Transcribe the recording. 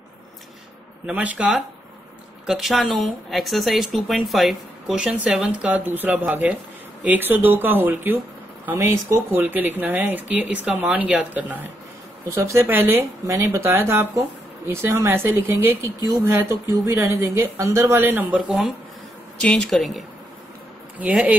नमस्कार, कक्षा 9 exercise 2.5 question 7 का दूसरा भाग है। 102 का होल क्यूब, हमें इसको खोल के लिखना है, इसका मान ज्ञात करना है। तो सबसे पहले मैंने बताया था आपको, इसे हम ऐसे लिखेंगे कि क्यूब है तो क्यूब ही रहने देंगे, अंदर वाले नंबर को हम चेंज करेंगे। यह